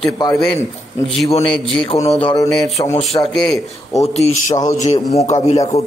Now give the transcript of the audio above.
পারবেন। জীবনে যে কোনো ধরনের সমস্যাকে অতি সহজে মোকাবিলা।